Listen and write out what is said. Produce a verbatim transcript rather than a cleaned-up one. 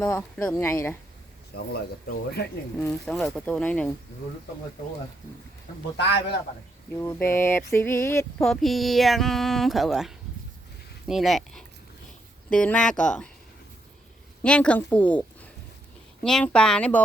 บ่เริ่มไงล่ะ สองร้อยกว่าโตนิดหนึ่ง อืมสองร้อยกว่าโตหน่อยหนึ่ง รู้ต้องมาโตอ่ะมันบ่ตายไปแล้วบัดนี้ อยู่แบบชีวิตพอเพียงเขาว่านี่แหละ ตื่นมาก็ แย่งเครื่องปลูก แย่งปลาในบ่อ